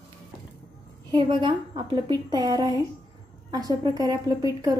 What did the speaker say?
हे बघा, आपलं पीठ तयार आहे. अशा प्रकारे आपलं पीठ करून.